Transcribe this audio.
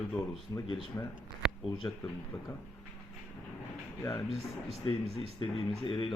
Doğrultusunda gelişme olacaktır mutlaka. Yani biz isteğimizi, istediğimizi Ereğli